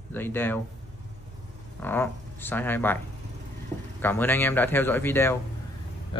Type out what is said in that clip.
Dây đeo. Đó, size 27. Cảm ơn anh em đã theo dõi video.